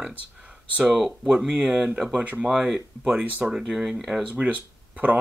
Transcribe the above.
So what me and a bunch of my buddies started doing is we just put on